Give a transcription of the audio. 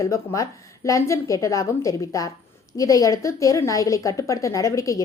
செல்வகுமார் லஞ்சம் கேட்டதாகவும் தெரிவித்தார். இதையடுத்து தெரு நாய்களை கட்டுப்படுத்த நடவடிக்கை.